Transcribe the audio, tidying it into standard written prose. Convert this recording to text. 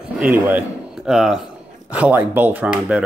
Anyway, I like Boltron better.